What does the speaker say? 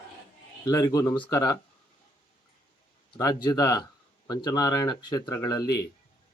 ಎಲ್ಲರಿಗೂ ನಮಸ್ಕಾರ. ರಾಜ್ಯದ ಪಂಚನಾರಾಯಣ ಕ್ಷೇತ್ರಗಳಲ್ಲಿ.